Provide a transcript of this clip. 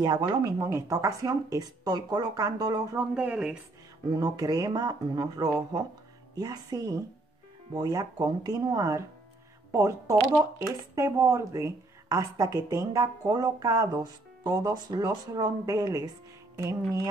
Y hago lo mismo en esta ocasión, estoy colocando los rondeles, uno crema, uno rojo, y así voy a continuar por todo este borde hasta que tenga colocados todos los rondeles en mi